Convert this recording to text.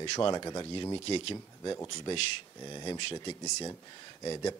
Şu ana kadar 22 hekim ve 35 hemşire teknisyen.